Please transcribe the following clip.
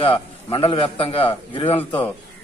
మండల వ్యాప్తంగా గిరిజనులతో.